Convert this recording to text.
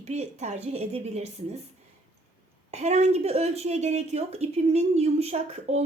İpi tercih edebilirsiniz. Herhangi bir ölçüye gerek yok. İpimin yumuşak